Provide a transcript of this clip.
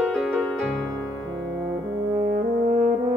(no speech)